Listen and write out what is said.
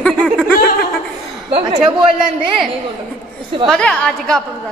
अच्छा, बोल लैंदे। नहीं बोल रहा। उसके बाद। पता है, अज्ज गप्प।